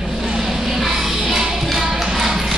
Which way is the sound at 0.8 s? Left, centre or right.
Centre.